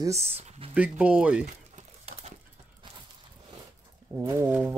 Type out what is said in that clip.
This big boy. Oh,